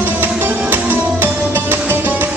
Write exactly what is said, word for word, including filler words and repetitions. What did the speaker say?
(no speech)